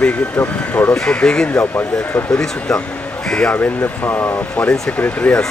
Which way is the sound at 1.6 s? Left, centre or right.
Left.